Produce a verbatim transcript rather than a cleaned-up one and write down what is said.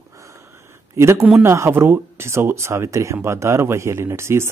ಇದಕ್ಕೂ ಮುನ್ನ ಅವರು ಚಿಸೌ ಸಾವಿತ್ರಿ ಎಂಬ ಧಾರಾವಾಹಿಯಲ್ಲಿ ನಟಿಸಿ.